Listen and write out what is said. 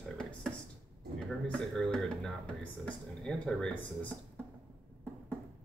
Anti-racist. You heard me say earlier, not racist, and anti-racist.